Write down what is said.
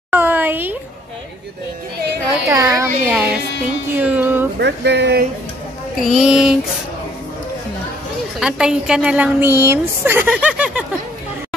Welcome. Yes, thank you. Birthday! Thanks. Antayin ka na lang, Nins.